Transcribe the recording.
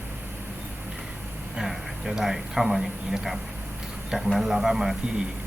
จะได้เข้ามาอย่างนี้นะครับ จากนั้นเราก็มาที่